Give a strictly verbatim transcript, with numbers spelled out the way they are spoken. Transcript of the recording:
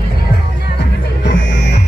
(no speech)